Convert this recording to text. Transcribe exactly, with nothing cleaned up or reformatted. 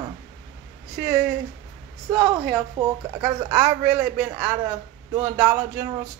She's so helpful because I really been out of doing Dollar General.